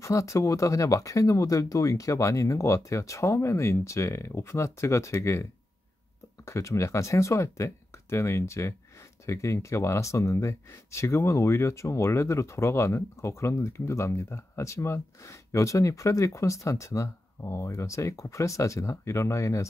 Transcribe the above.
오픈 하트보다 그냥 막혀있는 모델도 인기가 많이 있는 것 같아요. 처음에는 이제 오픈 하트가 되게 좀 약간 생소할 때, 그때는 이제 되게 인기가 많았었는데 지금은 오히려 좀 원래대로 돌아가는 그런 느낌도 납니다. 하지만 여전히 프레드릭 콘스탄트나 이런 세이코 프레사지나 이런 라인에서.